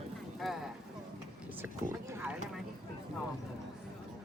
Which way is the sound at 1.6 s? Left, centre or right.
Centre.